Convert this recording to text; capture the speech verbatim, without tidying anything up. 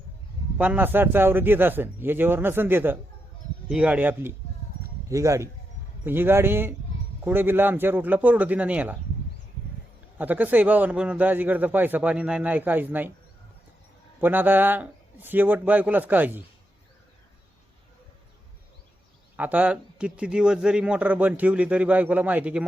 पन्नास साठचा आवरेज देत असन, याच्यावर नसन देत ही गाडी आपली ही गाडी. पण ही गाडी कुठे बी लांबच्या रूटला परवडती ना न्यायला. आता कसं आहे बाबा, पण दाजीकडं पैसा पाणी नाही, नाही काहीच नाही. पण आता शेवट बायकोलाच काळजी. आता किती दिवस जरी मोटर बंद ठेवली तरी बायकोला माहिती की.